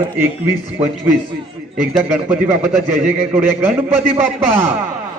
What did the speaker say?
21-25. एकदा गणपती बाप्पाचा जय जयकार करूया. गणपती बाप्पा.